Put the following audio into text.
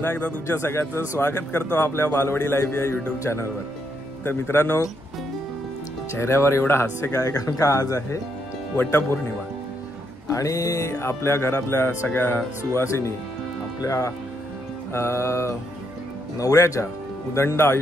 पुन्हा एकदा तुमच्या सगळ्यांचं स्वागत करतो आपल्या बालवाडी लाईफ या यूट्यूब चॅनलवर. तर मित्रांनो, चेहऱ्यावर एवढा हास्य काय, कारण का आज आहे वटपौर्णिमा आणि आपल्या घरातल्या सगळ्या सुवासिनी आपल्या नवऱ्याच्या उदंड.